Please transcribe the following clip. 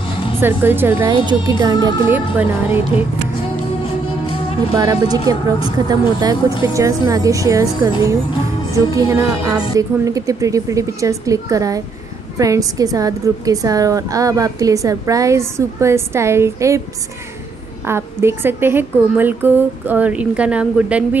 Circle चल रहा है जो कि डांडिया के लिए बना रहे थे। ये 12 बजे के अप्रॉक्स ख़त्म होता है। कुछ पिक्चर्स मैं आगे शेयर्स कर रही हूँ जो कि है ना, आप देखो हमने कितने pretty pretty pictures click करा है फ्रेंड्स के साथ, ग्रुप के साथ। और अब आपके लिए surprise super style tips, आप देख सकते हैं कोमल को और इनका नाम गुड्डन भी।